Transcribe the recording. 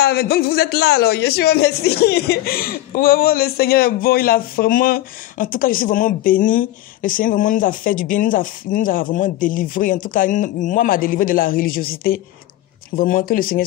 Donc vous êtes là alors, Yeshua, merci. Vraiment, le Seigneur est bon, il a vraiment, en tout cas, je suis vraiment bénie. Le Seigneur vraiment nous a fait du bien, nous a vraiment délivré. En tout cas, moi, m'a délivré de la religiosité. Vraiment, que le Seigneur